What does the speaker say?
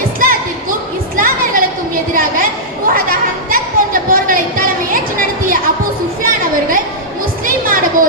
இஸ்லாத்திற்கும் இஸ்லாமியர்களுக்கும் எதிராக உஹத், ஹந்தக் போன்ற போர்களை தலைமையேற்று நடத்திய அபூ சுஃபியான் அவர்கள் முஸ்லிம் ஆனபோது.